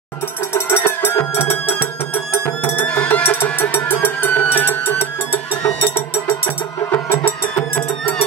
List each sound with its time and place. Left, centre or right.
0.5 s music: left
2.9 s music: left